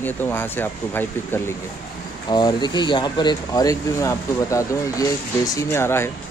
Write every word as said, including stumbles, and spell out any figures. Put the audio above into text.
तो वहाँ से आपको भाई पिक कर लेंगे। और देखिए यहाँ पर एक और एक भी मैं आपको बता दूँ, ये एक देसी में आ रहा है।